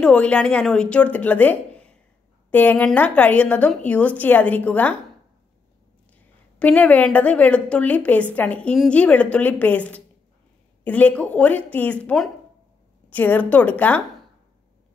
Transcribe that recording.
ഓയിലാണ് ഞാൻ ഒഴിച്ചു കൊടുത്തിട്ടുള്ളത്. തേങ്ങെണ്ണ കഴിയുന്നതും യൂസ് ചെയ്യാതിരിക്കുക. പിന്നെ വേണ്ടത് വെളുത്തുള്ളി പേസ്റ്റാണ്, ഇഞ്ചി വെളുത്തുള്ളി പേസ്റ്റ്. ഇതിലേക്ക് 1 ടീസ്പൂൺ ചേർത്ത് കൊടുക്കാം.